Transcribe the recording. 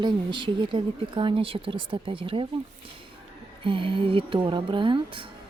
Ще є для випікання 405 гривень. Вітора бренд.